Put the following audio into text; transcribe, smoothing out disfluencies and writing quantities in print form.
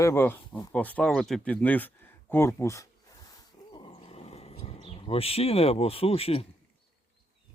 Треба поставити під низ корпус вощини або суші.